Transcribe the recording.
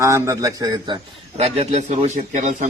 हा अंदाज लक्षात घ्यायचा. राज्यातल्या सर्व शेतकऱ्याला.